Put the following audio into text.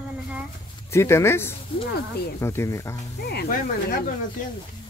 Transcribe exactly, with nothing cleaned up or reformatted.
¿Sí tenés? No tiene. No tiene. Ah. Puede manejar, pero no tiene.